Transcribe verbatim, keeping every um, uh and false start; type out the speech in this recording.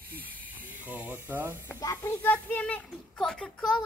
Колата. Сега приготвяме и Кока-Кола.